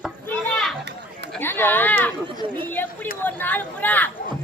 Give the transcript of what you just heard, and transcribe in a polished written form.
புரியுதா? ஏன்னா நீ எப்படி ஒரு நாள் பூரா.